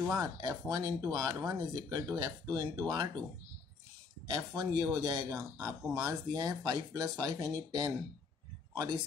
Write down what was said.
R, F1 into R1 is equal to F2 into R2। F1 ये हो जाएगा, आपको मास दिया है 5 + 5 यानी 10, और इस।